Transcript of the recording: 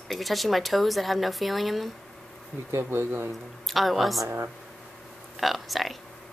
You're touching my toes that have no feeling in them? You kept wiggling them. Oh, I was? On my arm. Oh, sorry.